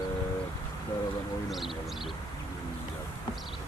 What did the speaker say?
Beraber oyun oynayalım bir yaptık.